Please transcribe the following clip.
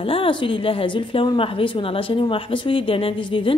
على رسول الله. Azul fellawen, مرحبا يسون la chaîne ومرحبا سويدي ديرنا عندي جديد.